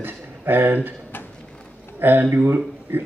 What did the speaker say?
And you.